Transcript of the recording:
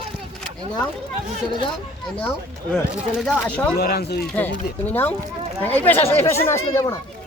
এই নাও, তুমি চলে যাও। এই নাও, তুমি চলে যাও, আসো। হ্যাঁ, তুমি নাও। হ্যাঁ, এই পাশে আসো, এই পাশে না আসলে যাবো না।